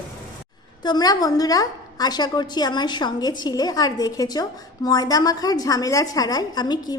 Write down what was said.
তোমরা বন্ধুরা আশা করছি আমার সঙ্গে ছিলে আর দেখেছো ময়দা মাখার ঝামেলা ছাড়াই আমি।